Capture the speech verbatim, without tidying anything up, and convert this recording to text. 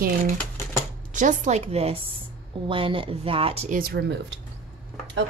Just like this when that is removed.